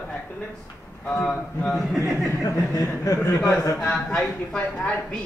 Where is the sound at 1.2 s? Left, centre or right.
Centre.